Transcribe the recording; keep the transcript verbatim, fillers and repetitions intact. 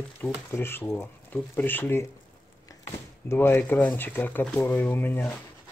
Тут пришло. Тут пришли два экранчика, которые у меня.